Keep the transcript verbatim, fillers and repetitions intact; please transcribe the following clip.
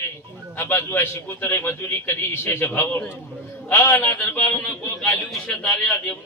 આ બાજુ આ શિકોતરે મજૂરી કરી છે સભાવાળો. આ ના દરબારોના કોક આલ્યું છે તારે આ દેવ.